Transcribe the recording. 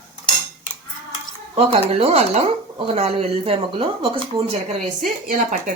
ఒక అంగుళం అల్లం, ఒక 4 వెల్లుల్లిపాయ ముక్కలు, ఒక స్పూన్ జీలకర్ర వేసి ఇలా పట్టాను.